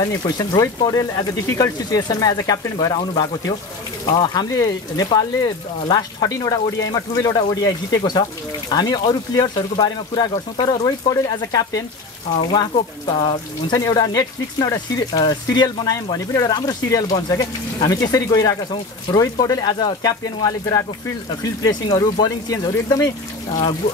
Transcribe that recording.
Question, Rohit Paudel as a difficult सिचुएसनमा as a captain भएर आउनु भएको थियो। हामीले नेपालले लास्ट 13वटा ओडिआईमा 12वटा ओडिआई जितेको छ। हामी अरू प्लेयर्सहरूको बारेमा कुरा गर्छौँ, तर Rohit Paudel as a captain उहाँको हुन्छ नि, एउटा नेटफ्लिक्समा एउटा सिरियल बनायौँ भने पनि एउटा राम्रो सिरियल बन्छ क्या। हामी त्यसरी गइरहेका छौँ। Rohit Paudel as a captain उहाँले गराएको फिल्ड प्लेसिङहरू, बलिङ चेन्जहरू एकदमै।